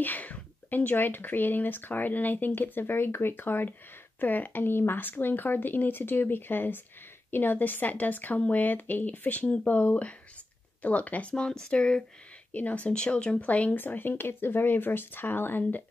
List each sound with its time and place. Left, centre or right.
0.0 s speech: left
11.3 s speech: centre; by 15.8 s left